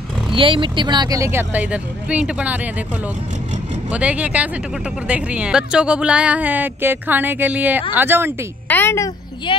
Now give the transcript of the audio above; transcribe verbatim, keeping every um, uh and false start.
यही मिट्टी बना के लेके आता है इधर। पेंट बना रहे हैं देखो लोग, वो देखिए कैसे टुकुर टुकुर देख रही हैं। बच्चों को बुलाया है केक खाने के लिए, आ जाओ आंटी। एंड ये।